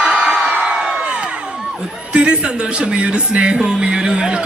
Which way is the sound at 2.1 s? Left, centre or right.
Right.